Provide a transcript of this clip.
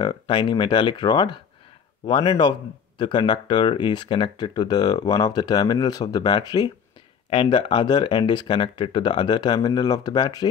Tiny metallic rod. One end of the conductor is connected to the one of the terminals of the battery, and the other end is connected to the other terminal of the battery.